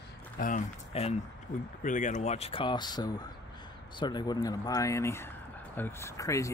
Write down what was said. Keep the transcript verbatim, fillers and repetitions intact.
Um, and we really gotta watch costs, so certainly wasn't gonna buy any. I was crazy.